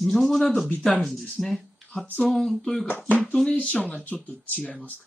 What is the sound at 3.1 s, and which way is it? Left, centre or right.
Speech, left.